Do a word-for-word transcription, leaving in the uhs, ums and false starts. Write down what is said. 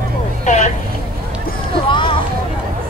Four.